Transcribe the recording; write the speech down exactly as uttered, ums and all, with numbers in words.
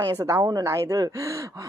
에서 나오는 아이들.